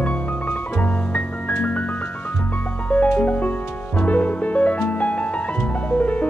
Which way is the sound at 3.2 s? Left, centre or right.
Left.